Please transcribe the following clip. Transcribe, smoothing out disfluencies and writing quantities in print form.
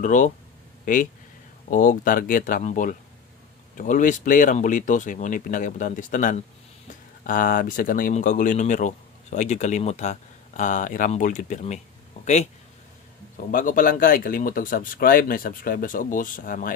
Draw, okay? Og target rumble. So always play Rambolito. So imo ni pinaka-importante sa tanan. Bisag ka nang imong kaguloy numero. So ay gyud kalimot ha, i-rumble gyud pirmi. Okay? So kung bago pa lang ka, ay kalimot og subscribe, na subscribe sa ubos, mga.